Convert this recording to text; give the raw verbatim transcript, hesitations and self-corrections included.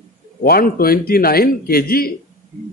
One twenty nine KG.